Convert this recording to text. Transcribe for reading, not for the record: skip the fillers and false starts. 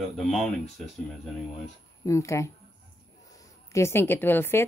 The mounting system is, anyways. Okay. Do you think it will fit?